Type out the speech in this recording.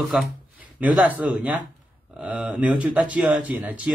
Không? Nếu giả sử nhá, nếu chúng ta chia chỉ là chia.